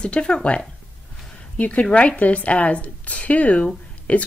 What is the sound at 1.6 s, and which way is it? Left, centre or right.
A woman's voice, left.